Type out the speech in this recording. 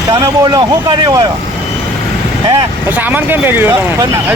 તમે બોલો, શું કર્યું હોય, હે? તો સામાન કેમ ફેંકી દીધો તમે? પણ.